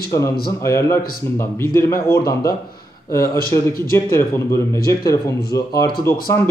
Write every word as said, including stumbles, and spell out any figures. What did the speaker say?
Kanalınızın ayarlar kısmından bildirime, oradan da e, aşağıdaki cep telefonu bölümüne cep telefonunuzu artı doksan.